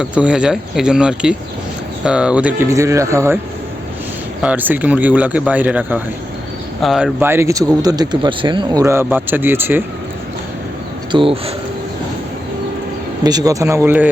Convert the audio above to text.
হয়ে যায়, এই জন্য আর কি ওদেরকে ভিতরে রাখা হয় আর সিল্কি মুরগিগুলোকে বাইরে রাখা হয়। আর বাইরে কিছু কবুতর দেখতে পাচ্ছেন, ওরা বাচ্চা দিয়েছে। তো বেশি কথা না বলে।